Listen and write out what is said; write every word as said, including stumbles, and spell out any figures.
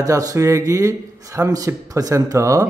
야자 수액이 삼십 퍼센트.